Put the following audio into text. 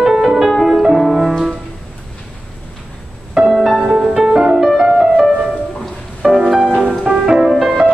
(no speech)